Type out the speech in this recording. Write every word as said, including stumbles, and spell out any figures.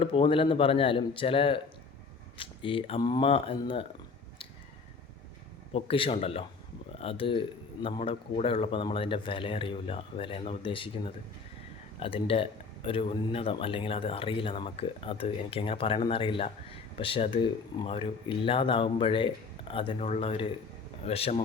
പോകുന്നില്ലെന്ന് പറഞ്ഞാലും ചില ഈ അമ്മ എന്ന പൊക്കിഷമുണ്ടല്ലോ, അത് നമ്മുടെ കൂടെ ഉള്ളപ്പോൾ നമ്മളതിന്റെ വില അറിയില്ല. വിലയെന്ന് ഉദ്ദേശിക്കുന്നത് അതിന്റെ ഒരു ഉന്നതം, അല്ലെങ്കിൽ അത് അറിയില്ല നമുക്ക്. അത് എനിക്കെങ്ങനെ പറയണമെന്നറിയില്ല. പക്ഷെ അത് ഒരു ഇല്ലാതാവുമ്പോഴേ അതിനുള്ള ഒരു വിഷമം.